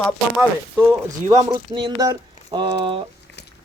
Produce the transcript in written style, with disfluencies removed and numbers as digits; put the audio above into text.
આપવામાં આવે તો જીવામૃતની અંદર.